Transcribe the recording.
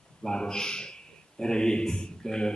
Város erejét.